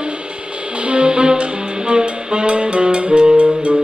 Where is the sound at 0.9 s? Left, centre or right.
Right.